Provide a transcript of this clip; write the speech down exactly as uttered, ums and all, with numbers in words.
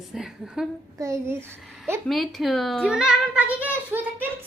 মিঠু। জীবনে এমন পাখিকে শুয়ে থাকতে।